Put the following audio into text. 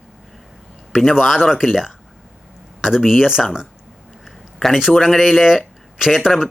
പിന്നെ വാ തുറക്കില്ല. അത് VS ആണ്. കണിച്ചുകുളങ്ങരയിലെ ക്ഷേത്ര